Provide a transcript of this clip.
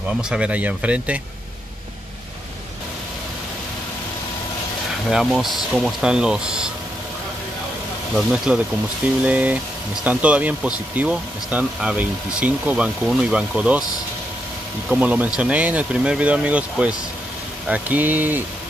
Vamos a ver allá enfrente. Veamos cómo están las mezclas de combustible. Están todavía en positivo. Están a 25, banco 1 y banco 2. Y como lo mencioné en el primer video, amigos, pues aquí